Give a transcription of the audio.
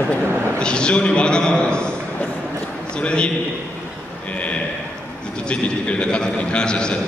非常にわがままです。それに、ずっとついてきてくれた家族に感謝したい。